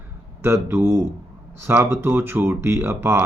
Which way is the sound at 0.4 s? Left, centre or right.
Right.